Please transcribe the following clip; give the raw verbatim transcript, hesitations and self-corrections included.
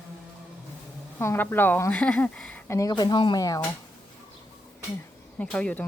ห้องรับรอง อันนี้ก็เป็นห้องแมว ให้เขาอยู่ตรง